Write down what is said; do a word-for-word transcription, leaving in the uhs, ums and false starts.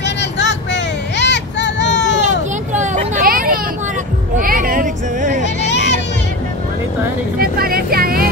Viene el dog, ve. ¡Eso, dog! Aquí dentro de una hora vamos a la Cruz Roja. Eric se ve. Eric. Se parece a él.